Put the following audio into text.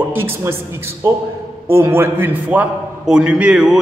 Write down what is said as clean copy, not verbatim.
X moins XO au moins une fois au numéro.